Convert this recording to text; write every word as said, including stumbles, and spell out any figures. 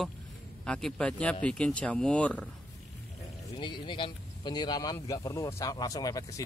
Ya. Akibatnya bikin jamur. Ini ini kan penyiraman nggak perlu langsung mepet ke sini.